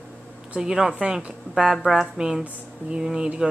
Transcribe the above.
So you don't think bad breath means you need to go